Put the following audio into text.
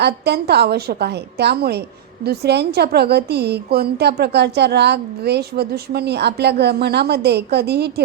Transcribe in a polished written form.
अत्यंत आवश्यक आहे. त्यामुळे दुसऱ्यांच्या प्रगती कोणत्या प्रकारचा राग, द्वेष व दुश्मनी आपल्या मनामध्ये कधीही ठेवू.